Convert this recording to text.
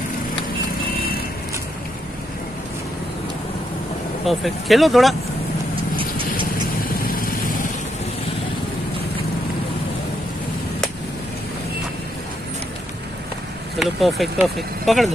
Perfect, खेलो थोड़ा। चलो perfect perfect, पकड़ लो।